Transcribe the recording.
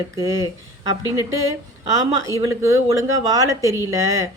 அப்படின்னுட்டு, ஆமாம் இவளுக்கு ஒழுங்காக வாழ தெரியல.